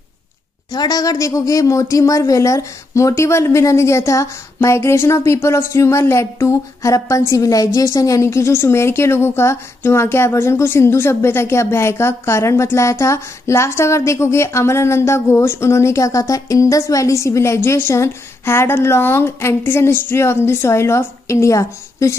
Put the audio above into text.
Third अगर देखोगे Mortimer velar ने दिया था migration of people of Sumer led to Harappan civilization, यानी कि जो सुमेर के लोगों का जो वहाँ के आवर्जन को सिंधु सभ्यता के अभ्याय का कारण बतलाया था। लास्ट अगर देखोगे अमलानंदा घोष, उन्होंने क्या कहा था, Indus valley civilization had a long ancient history of the soil of India. तो।